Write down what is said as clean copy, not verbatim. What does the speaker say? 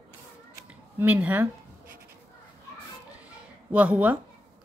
منها وهو.